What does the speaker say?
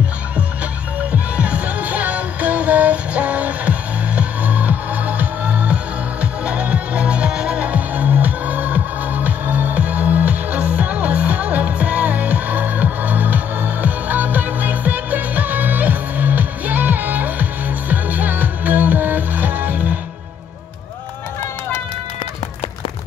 숨 참고 love dive. 어서 어서 love dive. A perfect sacrifice. Yeah. 숨 참고 love dive.